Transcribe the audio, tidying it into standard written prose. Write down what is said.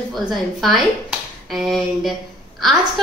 Also I am fine. And आज का